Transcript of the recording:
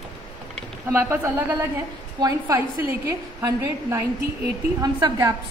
हमारे पास अलग अलग है, 0.5 से लेके 100, 90, 80, हम सब गैप्स।